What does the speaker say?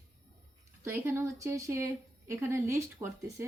তো এখানে হচ্ছে সে এখানে লিস্ট করতেছে।